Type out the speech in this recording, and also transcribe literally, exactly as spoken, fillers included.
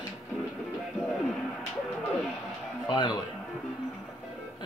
Finally.